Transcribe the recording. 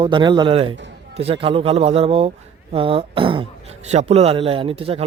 धन्याला झालेला आहे. त्याच्या खालोखाल बाजारभाव शापूला झालेला आहे आणि त्याच्या.